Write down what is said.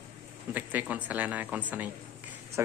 देखते हैं कौन सा लेना है कौन सा नहीं।